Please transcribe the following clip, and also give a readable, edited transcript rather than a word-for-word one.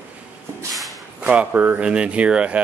Copper, and then here I